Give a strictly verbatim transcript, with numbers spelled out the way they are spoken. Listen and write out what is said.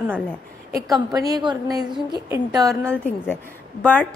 है। एक कंपनी, एक ऑर्गेनाइजेशन की इंटरनल थिंग्स है, बट।